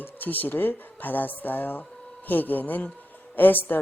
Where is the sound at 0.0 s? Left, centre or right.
Left.